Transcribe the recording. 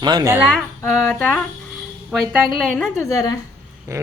त्याला आता वैतागलाय ना तू जरा.